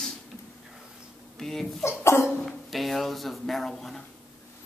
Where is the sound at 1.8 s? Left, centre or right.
Left.